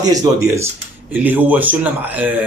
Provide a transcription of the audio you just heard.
ديز دو ديز اللي هو سلم.